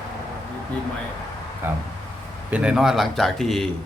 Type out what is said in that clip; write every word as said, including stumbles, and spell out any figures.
สวัสดีปีใหม่ ครับ เป็นไงเนอหลังจากที่